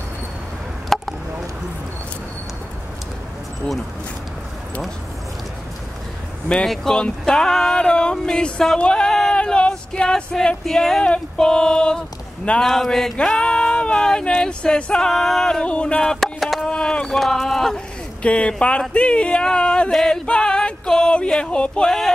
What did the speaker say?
Uno, dos. Me contaron mis abuelos que hace tiempo navegaba en el Cesar una piragua que partía del Banco Viejo Puerto.